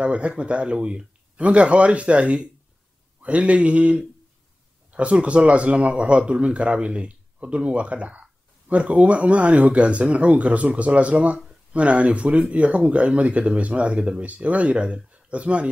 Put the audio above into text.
Walxikmata alla wuu yiri. Nimanka khawaarijtaahi waxay leeyihiin rasuulka sal ll ly slama waxbaa dulmin karaa bay leeyihin, oo dulmi waa ka dhaca. Marka uma aanay hogaansamin xukunkii rasuulka sal ly slama, mana aanay fulin iyo xukunka aimadii ka dambeysay, madaxdii ka dambeysay. Ee waxay yidhahdeen Cuthmaan.